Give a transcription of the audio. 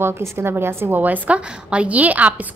Work इसके अंदर बढ़िया से हुआ हुआ है इसका। और ये आप इसको